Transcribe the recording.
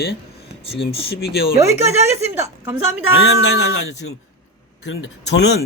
지금 12개월. 여기까지 하겠습니다. 감사합니다. 아니, 지금 그런데 저는.